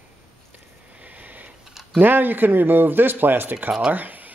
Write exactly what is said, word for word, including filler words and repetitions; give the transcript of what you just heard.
Now you can remove this plastic collar.